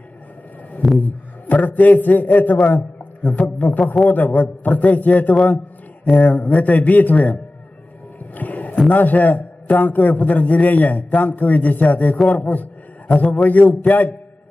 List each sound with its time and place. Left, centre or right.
0.9 s a man's voice: left
8.4 s a sound: left
8.8 s a man's voice: left